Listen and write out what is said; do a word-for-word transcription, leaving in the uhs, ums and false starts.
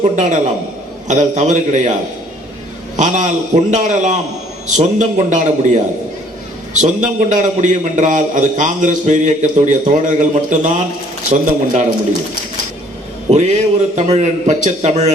கொண்டாடலாம், அதில் தவறு கிடையாது. ஆனால் கொண்டாடலாம், சொந்தம் கொண்டாட முடியாது. சொந்தம் கொண்டாட முடியும் என்றால் அது காங்கிரஸ் பேரியக்கத்துடைய தோழர்கள் மட்டும்தான் சொந்தம் கொண்டாட முடியும். ஒரே ஒரு தமிழன், பச்சை தமிழன்.